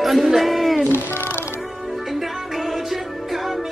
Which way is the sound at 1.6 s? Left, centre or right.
Centre.